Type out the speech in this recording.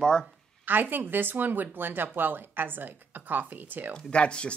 Bar. I think this one would blend up well as like a coffee too. That's just